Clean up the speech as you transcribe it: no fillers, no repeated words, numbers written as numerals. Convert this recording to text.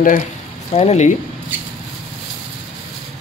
And finally,